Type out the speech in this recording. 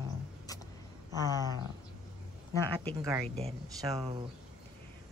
ating garden. So,